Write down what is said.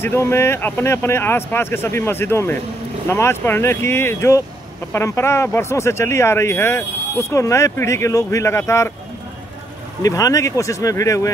मस्जिदों में, अपने अपने आसपास के सभी मस्जिदों में नमाज पढ़ने की जो परंपरा वर्षों से चली आ रही है, उसको नए पीढ़ी के लोग भी लगातार निभाने की कोशिश में भिड़े हुए।